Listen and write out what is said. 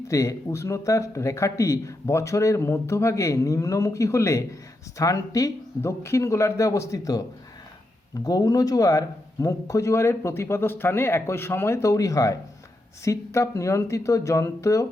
উষ্ণতার রেখাটি বছরের মধ্যভাগে নিম্নমুখী হলে স্থানটি দক্ষিণ গোলার্ধে অবস্থিত। গৌণ জোয়ার মুখ্য জোয়ারের প্রতিপদ স্থানে একই সময়ে তৈরি হয়। শীততাপ নিয়ন্ত্রিত যন্ত্র।